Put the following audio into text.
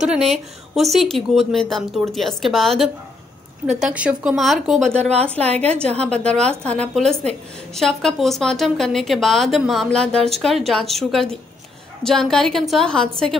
ने उसी की गोद में दम तोड़ दिया। इसके बाद मृतक शिव कुमार को बदरवास लाया गया, जहां बदरवास थाना पुलिस ने शव का पोस्टमार्टम करने के बाद मामला दर्ज कर जांच शुरू कर दी। जानकारी के अनुसार हादसे के